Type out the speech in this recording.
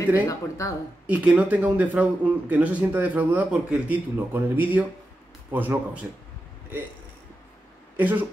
La portada. Y que no tenga un que no se sienta defraudada porque el título con el vídeo, pues no cause. Eso es.